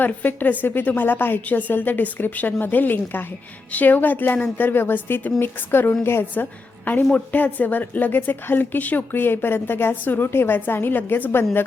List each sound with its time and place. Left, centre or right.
0.0 s a woman's voice: left